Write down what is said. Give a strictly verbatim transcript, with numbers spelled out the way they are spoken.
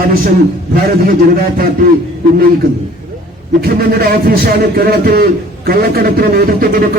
ആവശ്യം ഭാരതീയ ജനതാ പാർട്ടി ഉന്നയിക്കുന്നത്. മുഖ്യമന്ത്രിയുടെ ഓഫീസാണ് കേരളത്തിൽ കള്ളക്കടത്തിന് നേതൃത്വം കൊടുക്കുന്നത്.